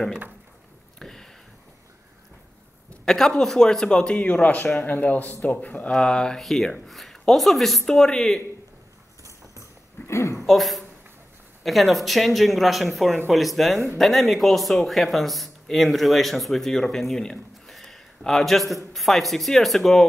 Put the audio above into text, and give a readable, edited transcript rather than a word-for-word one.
Pyramid. A couple of words about EU-Russia, and I'll stop here. Also, the story of a kind of changing Russian foreign policy dynamic also happens in relations with the European Union. Just 5-6 years ago,